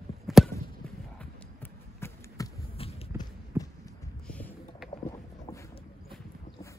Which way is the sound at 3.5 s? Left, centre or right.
Centre.